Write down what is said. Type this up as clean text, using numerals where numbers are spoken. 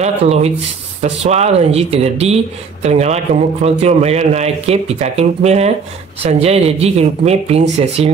लोहितस्वा रंजीत रेड्डी तेलंगाना के मुख्यमंत्री और महिला नायक के पिता के रूप में हैं। संजय रेड्डी के रूप में प्रिंस।